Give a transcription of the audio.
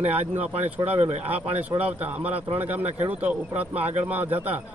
અને આજનું આ પાણી છોડાવેલું હોય. આ પાણી છોડાવતા અમારા ત્રણ ગામના ખેડૂતો ઉપરાંતમાં આગળમાં જતા.